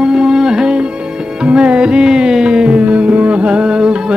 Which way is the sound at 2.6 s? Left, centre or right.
Right.